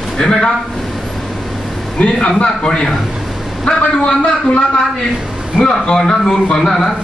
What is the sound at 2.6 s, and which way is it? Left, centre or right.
A man's voice, centre.